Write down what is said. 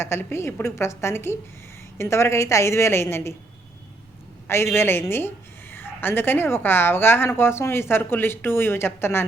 కలిపి ఇప్పుడు ప్రస్తుతానికి ఇంతవరకు అయితే 5,000 అయిందండి. 5,000 అయింది. అందుకని ఒక అవగాహన కోసం ఈ సరుకుల లిస్టు ఇవి చెప్తున్నాను.